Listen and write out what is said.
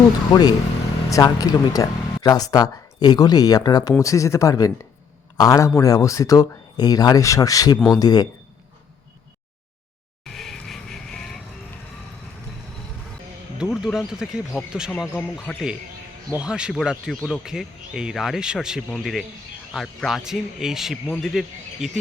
ধরে 4 কিলোমিটার রাস্তা এগোলেই আপনারা পৌঁছে যেতে পারবেন আড়ামোড়ে অবস্থিত এই রাঢ়েশ্বর শিব মন্দিরে। দূর দূরান্ত থেকে ভক্ত সমাগম ঘটে মহাশিবরাত্রি উপলক্ষে এই রাঢ়েশ্বর শিব মন্দিরে। আর প্রাচীন এই শিব মন্দিরের